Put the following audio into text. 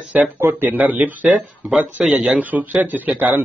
सेप को tender leaf से, बड से या यंग शूट से, जिसके कारण।